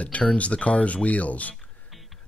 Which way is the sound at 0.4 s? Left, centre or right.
Left.